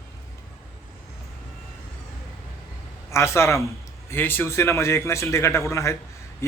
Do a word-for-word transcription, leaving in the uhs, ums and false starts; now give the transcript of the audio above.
आसाराम हे शिवसेना म्हणजे एकनाथ शिंदे गटाकडून आहेत.